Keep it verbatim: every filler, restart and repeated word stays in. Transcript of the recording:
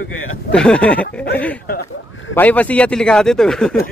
भाई वसीयत लिखा दे तो।